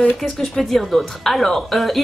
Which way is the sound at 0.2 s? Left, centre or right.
Centre.